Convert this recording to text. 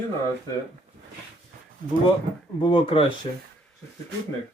А це було краще. Шестикутник.